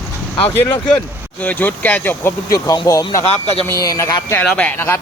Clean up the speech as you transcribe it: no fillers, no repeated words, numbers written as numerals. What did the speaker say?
เอาคิดรถขึ้น คือชุดแก้จบครบทุกจุดของผมนะครับ ก็จะมีนะครับแก้ระแบะนะครับ